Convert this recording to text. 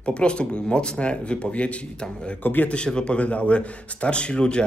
Po prostu były mocne wypowiedzi i tam kobiety się wypowiadały, starsi ludzie.